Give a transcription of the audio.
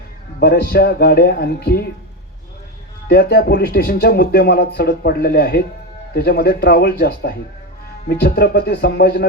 बऱ्याचशा गाड्या आणखी त्या त्या पोलीस स्टेशनच्या मुद्देमालात सडत पडलेल्या आहेत, त्याच्यामध्ये ट्रॅव्हल्स जास्त आहेत. मी छत्रपती संभाजीनगर.